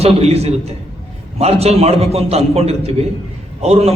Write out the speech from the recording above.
Release ಇರುತ್ತೆ. ಮಾರ್ಚಲ್ಲಿ ಮಾಡಬೇಕು ಅಂತ ಅಂದ್ಕೊಂಡಿರ್ತೀವಿ. ಅವರು ನಮ್ಮ.